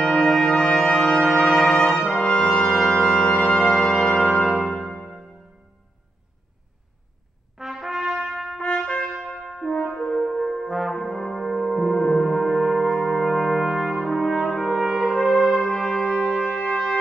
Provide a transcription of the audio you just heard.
(no speech)